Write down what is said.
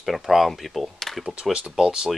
Been a problem. People twist the bolt sleeve.